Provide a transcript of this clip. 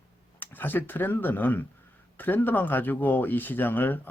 사실 트렌드는 트렌드만 가지고 이 시장을